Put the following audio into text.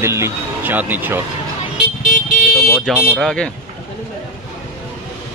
दिल्ली चांदनी चौक। ये तो बहुत जाम हो रहा है आगे।